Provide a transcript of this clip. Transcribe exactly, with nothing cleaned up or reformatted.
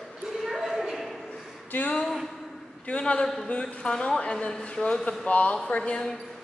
Do, do another blue tunnel and then throw the ball for him.